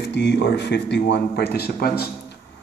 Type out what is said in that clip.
50 or 51 participants.